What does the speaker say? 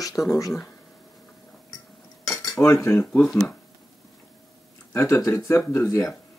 Что нужно. Очень вкусно. Этот рецепт, друзья,